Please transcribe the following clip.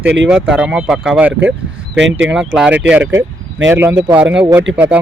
தெளிவாக, தரமாக, பக்காவாக இருக்குது. பெயிண்டிங்லாம் கிளாரிட்டியாக இருக்குது. நேரில் வந்து பாருங்கள், ஓட்டி பார்த்தா.